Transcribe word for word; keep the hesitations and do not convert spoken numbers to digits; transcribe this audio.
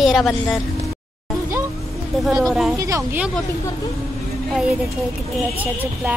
ये रहा बंदर, देखो रो रहा है। जाऊंगी बोटिंग करके। और ये देखो कितने अच्छे अच्छे प्लांट।